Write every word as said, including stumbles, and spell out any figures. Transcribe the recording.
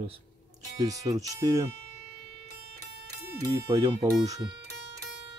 четыреста сорок четыре. И пойдем повыше.